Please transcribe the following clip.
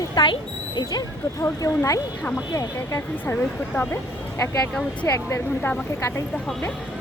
তাই এই যে কোথাও কেউ নাই, আমাকে একা একা এখন সার্ভাইভ করতে হবে। একা একা হচ্ছে 1-1.5 ঘন্টা আমাকে কাটাইতে হবে।